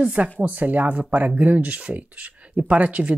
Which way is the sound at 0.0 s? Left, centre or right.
Right.